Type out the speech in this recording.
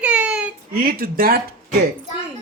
Eat that cake.